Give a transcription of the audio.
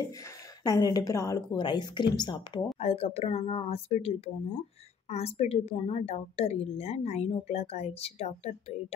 நாங்கள் ரெண்டு பேரும் ஆளுக்கு ஒரு ஐஸ்கிரீம் சாப்பிட்டோம். அதுக்கப்புறம் நாங்கள் ஹாஸ்பிட்டல் போனோம். ஹாஸ்பிட்டல் போனால் டாக்டர் இல்லை. 9 o'clock ஆயிடுச்சு. டாக்டர் போயிட்டாங்க.